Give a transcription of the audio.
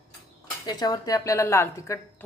त्याच्यावरती आपल्याला लाल तिखट.